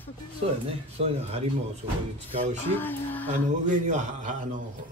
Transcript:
そうやね。そういうの梁もそこに使うし、上には。